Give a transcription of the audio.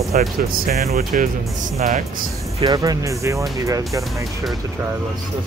Types of sandwiches and snacks. If you're ever in New Zealand, you guys got to make sure to try this. This